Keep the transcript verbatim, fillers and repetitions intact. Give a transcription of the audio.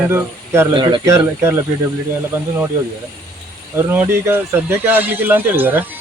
Kerala Kerala Kerala P W D ಎಲ್ಲ ಬಂದು ನೋಡಿ ಹೋಗಿದ್ದಾರೆ. ಅವರು ನೋಡಿ ಈಗ ಸದ್ಯಕ್ಕೆ ಆಗ್ಲಿಕ್ಕಿಲ್ಲ ಅಂತ ಹೇಳಿದ್ದಾರೆ.